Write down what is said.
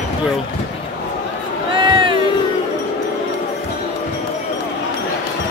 Will.